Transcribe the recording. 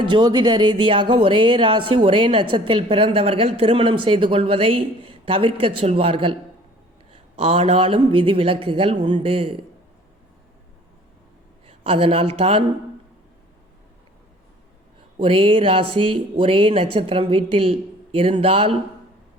ஜோதிட ரீதியாக ஒரே ராசி ஒரே நட்சத்திரத்தில் பிறந்தவர்கள் திருமணம் செய்து கொள்வதை தவிர்க்கச் சொல்வார்கள். ஆனாலும் விதிவிலக்குகள் உண்டு. அதனால்தான் ஒரே ராசி ஒரே நட்சத்திரம் வீட்டில் இருந்தால்.